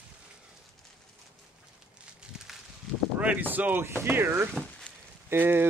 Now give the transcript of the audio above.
Alrighty, so here is